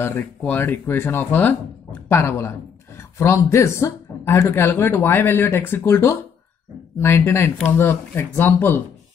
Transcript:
Required equation of a parabola. From this, I have to calculate y value at x equal to 99 from the example.